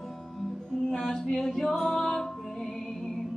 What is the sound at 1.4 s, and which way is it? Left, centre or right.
Music, centre.